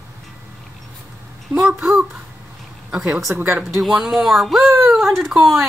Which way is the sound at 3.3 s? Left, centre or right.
Right.